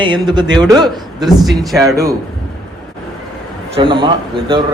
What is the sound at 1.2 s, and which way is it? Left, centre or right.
Speech, centre.